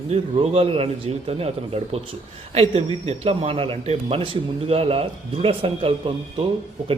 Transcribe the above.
రోగాలు రాని జీవితాన్ని అతను గడపవచ్చు. అయితే వీటిని ఎట్లా మానాలంటే మనిషి ముందుగాల దృఢ సంకల్పంతో ఒక